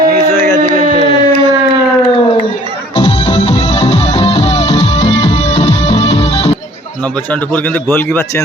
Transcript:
Miss হয়ে গেছে কিন্তু। নবচন্দ্রপুর কিন্তু গোলকিপার চেঞ্জ।